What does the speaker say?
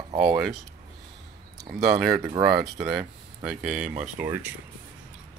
Always. I'm down here at the garage today, aka my storage.